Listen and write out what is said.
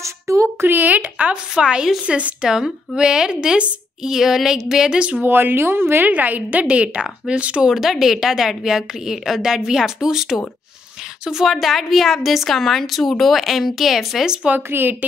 To create a file system where this volume will write the data, will store the data that we are that we have to store. So for that we have this command sudo mkfs for creating.